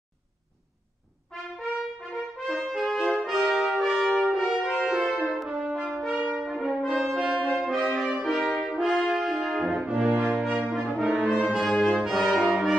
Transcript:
(no speech)